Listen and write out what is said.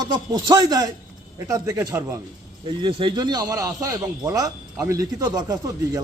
প্রশ্রয় দেয়, এটা দেখে ছাড়বো আমি। এই যে সেই জন্যই আমার আশা এবং বলা, আমি লিখিত দরখাস্ত দিয়ে গেলাম।